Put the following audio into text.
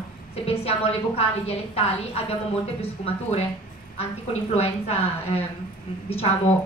Se pensiamo alle vocali dialettali abbiamo molte più sfumature, anche con influenza diciamo